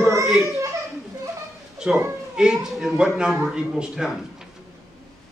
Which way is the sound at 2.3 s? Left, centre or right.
Centre.